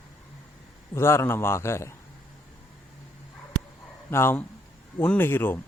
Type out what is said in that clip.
உதாரணமாக நாம் உண்ணுகிறோம்.